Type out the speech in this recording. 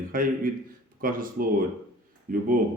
Нехай він покаже слово, любов.